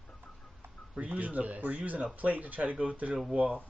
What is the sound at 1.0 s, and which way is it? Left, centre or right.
Speech, right.